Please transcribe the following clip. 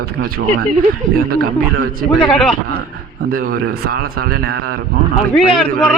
வச்சுக்கோங்களேன். இது வந்து கம்பியில் வச்சு பயிர் நட்டா வந்து ஒரு சாலை சாலையாக நேராக இருக்கும். நாளைக்கு பயிர்.